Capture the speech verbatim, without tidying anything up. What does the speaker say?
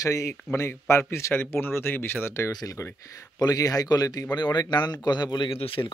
শাড়ি মানে per piece sari পনেরো থেকে বিশ হাজার টাকা করে সেল করি। বলে কি হাই কোয়ালিটি, মানে অনেক নানান কথা বলে কিন্তু সেল।